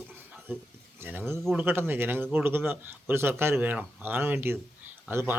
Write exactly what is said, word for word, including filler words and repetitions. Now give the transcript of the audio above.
അത് ജനങ്ങൾക്ക് കൊടുക്കട്ടെന്നേ. ജനങ്ങൾക്ക് കൊടുക്കുന്ന ഒരു സർക്കാർ വേണം, അതാണ് വേണ്ടിയത്. അത്.